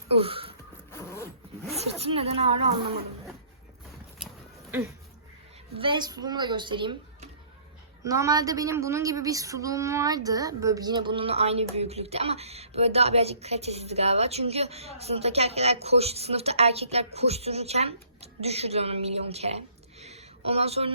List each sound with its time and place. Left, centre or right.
0.1 s speech: centre
0.9 s zipper: centre
1.7 s speech: centre
4.2 s a sound: centre
5.7 s a woman's voice: centre